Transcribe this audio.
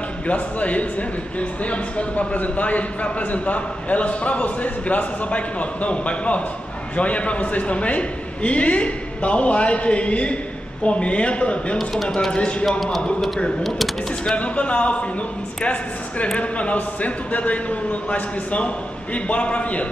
Graças a eles, né? Que eles têm a bicicleta para apresentar e a gente vai apresentar elas para vocês graças à Bike Norte. Então, Bike Norte, joinha para vocês também. E dá um like aí, comenta, vê nos comentários aí se tiver alguma dúvida, pergunta. E se inscreve no canal, filho. Não esquece de se inscrever no canal, senta o dedo aí na inscrição e bora pra vinheta.